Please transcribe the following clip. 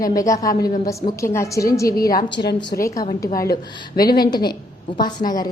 Mega family members, ముఖ్యంగా చిరంజీవి, రామ్ చరణ్, సురేఖ వంటి వాళ్ళు వెనువెంటనే ఉపాసన గారి.